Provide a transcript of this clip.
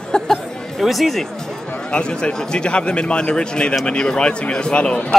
It was easy. I was going to say, did you have them in mind originally then when you were writing it as well? Or?